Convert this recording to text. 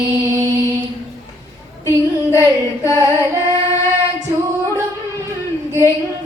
തിങ്കൾ കല ചൂടും.